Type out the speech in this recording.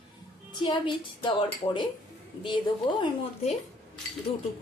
Chia বীজ দেওয়ার পরে দিয়ে দেবো এর মধ্যে দু টুকরো।